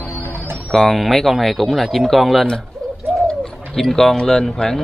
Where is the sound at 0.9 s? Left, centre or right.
Centre.